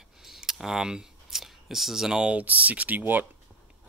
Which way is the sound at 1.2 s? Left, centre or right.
Centre.